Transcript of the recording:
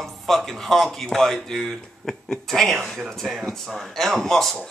I'm fucking honky white, dude. Damn, get a tan, son. And a muscle.